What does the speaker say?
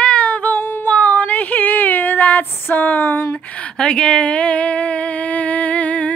Never wanna hear that song again.